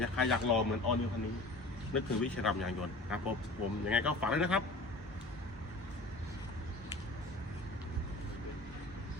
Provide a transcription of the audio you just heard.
ใครอยากรอเหมือน All New คันนี้ นึกถึงวิเชียรำยางยนต์ครับผมยังไงก็ฝากด้วยนะครับ